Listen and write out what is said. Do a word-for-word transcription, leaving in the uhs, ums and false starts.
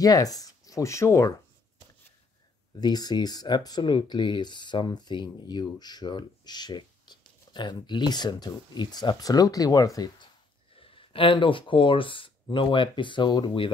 Yes, for sure. This is absolutely something you should check and listen to. It's absolutely worth it. And of course, no episode without.